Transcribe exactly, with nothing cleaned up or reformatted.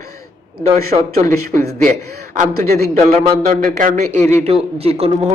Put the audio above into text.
নয়শো চল্লিশ ফিলস দিয়ে। আন্তর্জাতিক ডলার মানদণ্ডের কারণে এই রেটেও যে কোনো মুহূর্তে।